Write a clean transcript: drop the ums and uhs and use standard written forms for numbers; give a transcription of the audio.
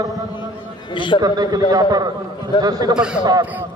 करने के लिए यहाँ पर जर्सी नंबर 7।